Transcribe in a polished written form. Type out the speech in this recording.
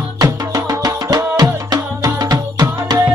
(no speech)